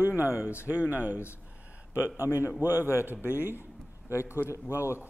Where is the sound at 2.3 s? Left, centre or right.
Left.